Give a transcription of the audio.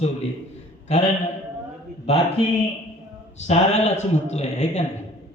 कारण बाकी सारालाच महत्व आहे, का नाही?